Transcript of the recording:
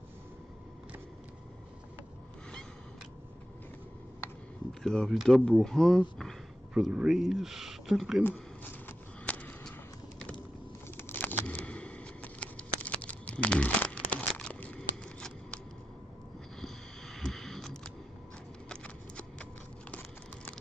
Got Vidal Brujan for the Rays, Duncan.